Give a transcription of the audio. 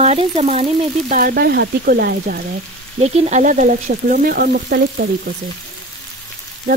हमारे ज़माने में भी बार बार हाथी को लाया जा रहा है, लेकिन अलग अलग शक्लों में और मुख्तलिफ़ तरीक़ों से।